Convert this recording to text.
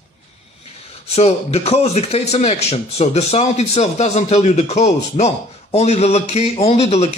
So the cause dictates an action. So the sound itself doesn't tell you the cause. No, only the location.